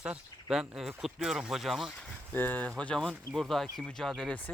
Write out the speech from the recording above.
Ben kutluyorum hocamı. Hocamın buradaki mücadelesi.